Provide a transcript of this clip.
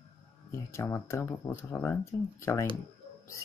E aqui é uma tampa para o alto-falante, que ela é em